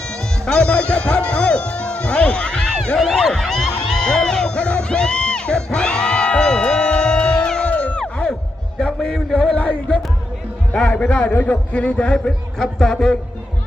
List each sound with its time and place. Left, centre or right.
0.1 s music: centre
3.0 s a sound: centre
7.7 s music: left
8.8 s a sound: centre
10.8 s a man's voice: centre
11.3 s a man's voice: left; by 13.1 s centre